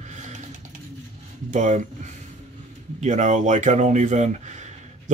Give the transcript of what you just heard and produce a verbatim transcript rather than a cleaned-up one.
But, you know, like I don't even...